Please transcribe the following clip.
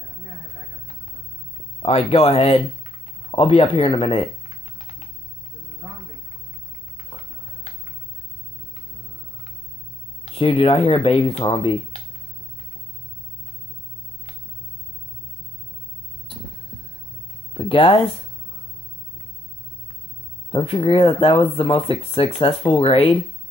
I'm gonna head back up to the surface. Alright, go ahead. I'll be up here in a minute. There's a zombie. Shoot, dude, I hear a baby zombie. But guys, don't you agree that that was the most successful raid?